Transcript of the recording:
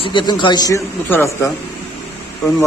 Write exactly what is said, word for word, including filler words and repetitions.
Bisikletin kayışı bu tarafta. Ön.